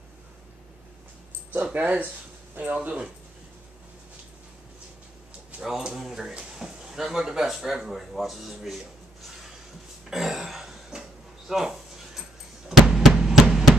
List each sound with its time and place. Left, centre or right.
1.5 s speech: right
5.6 s speech: centre
10.0 s throat clearing: centre
11.0 s a sound: centre